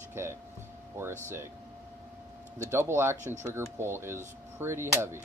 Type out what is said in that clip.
HK or a SIG. The double action trigger pull is pretty heavy.